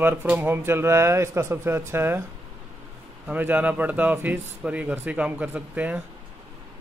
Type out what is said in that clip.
Work from home चल रहा है, इसका सबसे अच्छा है। हमें जाना पड़ता है ऑफिस, पर ये घर से काम कर सकते हैं।